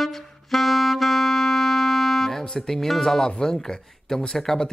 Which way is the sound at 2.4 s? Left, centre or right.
Centre.